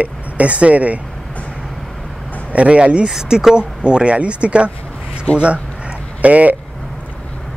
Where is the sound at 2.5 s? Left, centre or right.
Right.